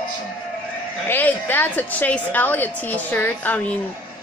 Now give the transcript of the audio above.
Hey, that's a Chase Elliott t-shirt. I mean,